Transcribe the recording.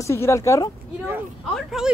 ¿Seguir al carro? You know, I would probably.